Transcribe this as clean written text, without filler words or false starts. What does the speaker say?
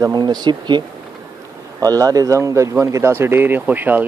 زموږ نصیب کړي. الله دې زموږ ژوند کې داسې ډېرې خوشحالۍ.